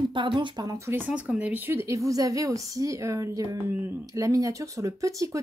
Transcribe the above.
Pardon, je parle dans tous les sens comme d'habitude. Et vous avez aussi la miniature sur le petit côté.